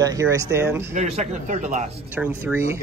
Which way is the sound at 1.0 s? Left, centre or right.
Right.